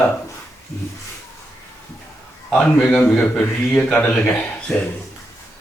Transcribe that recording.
ஆன்மீகம் மிகப்பெரிய கடலுங்க. சரி.